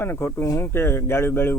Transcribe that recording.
ને ખોટું શું કે ગાડી બાળી.